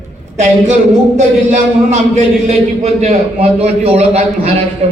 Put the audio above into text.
Tanker मुक्त जिल्हा म्हणून आमच्या जिल्ह्याची पण महत्वाची ओळख आज महाराष्ट्रामध्ये.